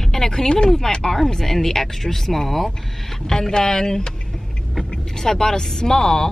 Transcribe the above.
And I couldn't even move my arms in the extra small. And then, so I bought a small.